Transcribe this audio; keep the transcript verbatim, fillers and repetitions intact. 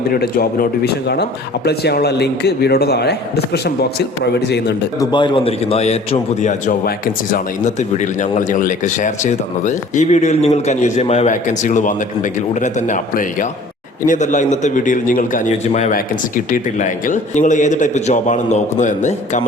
കമ്പനിയുടെ job notification കാണാം. Apply ചെയ്യാനുള്ള ലിങ്ക് വീഡിയോയുടെ താഴെ ഡിസ്ക്രിപ്ഷൻ ബോക്സിൽ പ്രൊവൈഡ് ചെയ്യുന്നുണ്ട്. ദുബായിൽ വന്നിരിക്കുന്ന ഏറ്റവും പുതിയ ജോബ് വാക്കൻസീസ് ആണ് ഇന്നത്തെ വീഡിയോയിൽ ഞങ്ങൾ നിങ്ങളിലേക്ക് ഷെയർ ചെയ്ത് തന്നത്. ഈ വീഡിയോയിൽ നിങ്ങൾക്ക് അനുയോജ്യമായ വാക്കൻസികൾ വന്നിട്ടുണ്ടെങ്കിൽ ഉടനെ തന്നെ അപ്ലൈ ചെയ്യുക. ഇനി അതല്ല, ഇന്നത്തെ വീഡിയോയിൽ നിങ്ങൾക്ക് അനുയോജ്യമായ വാക്കൻസി കിട്ടിയിട്ടില്ല എങ്കിൽ നിങ്ങൾ ഏത് ടൈപ്പ് ജോബാണ് നോക്കുന്നതെന്ന് കമന്റ്.